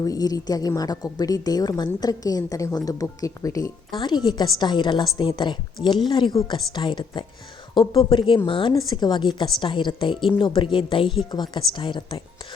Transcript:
ಈ ರೀತಿಯಾಗಿ ಮಾಡೋಕ್ಕೆ ಹೋಗ್ಬೇಡಿ. ದೇವ್ರ ಮಂತ್ರಕ್ಕೆ ಅಂತಲೇ ಒಂದು ಬುಕ್ ಇಟ್ಬಿಡಿ. ಯಾರಿಗೆ ಕಷ್ಟ ಇರಲ್ಲ ಸ್ನೇಹಿತರೆ, ಎಲ್ಲರಿಗೂ ಕಷ್ಟ ಇರುತ್ತೆ. ಒಬ್ಬೊಬ್ಬರಿಗೆ ಮಾನಸಿಕವಾಗಿ ಕಷ್ಟ ಇರುತ್ತೆ, ಇನ್ನೊಬ್ಬರಿಗೆ ದೈಹಿಕವಾಗಿ ಕಷ್ಟ ಇರುತ್ತೆ.